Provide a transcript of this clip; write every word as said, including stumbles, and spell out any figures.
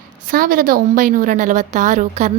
ಸಾವಿರದ ಒಂಬೈನೂರ ನಲವತ್ತಾರು. ಕರ್ನಾ.